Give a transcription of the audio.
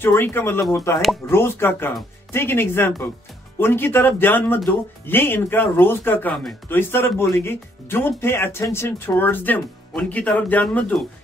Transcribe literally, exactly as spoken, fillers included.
Story का मतलब होता है रोज का काम। Take an example, उनकी तरफ ध्यान मत दो, ये इनका रोज का काम है। तो इस तरह बोलेंगे don't pay attention towards them, उनकी तरफ ध्यान मत दो।